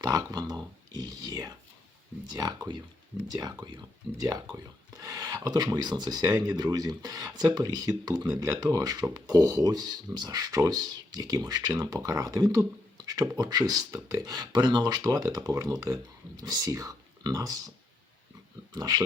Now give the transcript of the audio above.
Так воно і є. Дякую, дякую, дякую. Отож, мої сонцесяйні друзі, це перехід тут не для того, щоб когось за щось якимось чином покарати. Він тут, щоб очистити, переналаштувати та повернути всіх нас на шлях.